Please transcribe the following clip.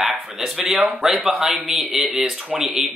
Back for this video. Right behind me, it is 28